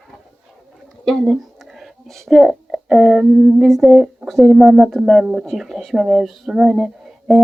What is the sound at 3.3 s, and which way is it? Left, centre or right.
Humming, centre.